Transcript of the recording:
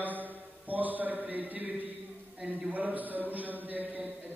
Foster creativity, and develop solutions that can.